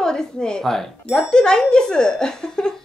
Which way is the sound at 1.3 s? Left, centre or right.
Centre.